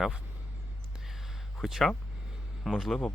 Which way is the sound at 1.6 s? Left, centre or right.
Centre.